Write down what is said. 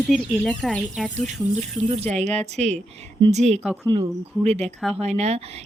এলাকায় এত সুন্দর সুন্দর জায়গা আছে যে কখনো ঘুরে দেখা হয় না।